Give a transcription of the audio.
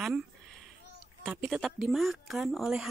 Tapi tetap dimakan oleh.